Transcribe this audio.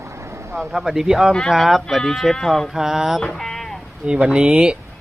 ทองครับสวัสดีพี่อ้อมครับสวัสดีเชฟทองครับ นี่วันนี้